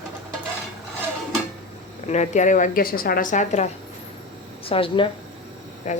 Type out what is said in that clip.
અને અત્યારે વાગ્યા છે 7:30 સાંજના.